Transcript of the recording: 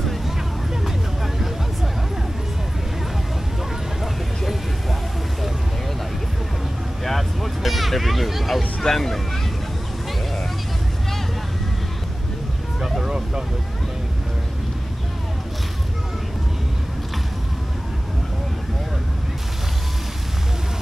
Yeah, it's much every move. Outstanding. Yeah. It's got the rough on the.